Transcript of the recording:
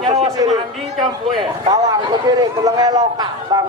Mandi campur. Tawang ku diriq, ku lenge lokaq, Bang.